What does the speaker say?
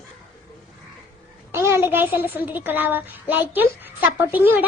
എങ്ങനെയുണ്ട് ഗൈസ് എന്റെ സുന്ദരി കൊള്ളാവോ? ലൈക്കും സപ്പോർട്ടിങ്ങും.